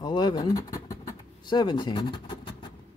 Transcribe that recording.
11, 17.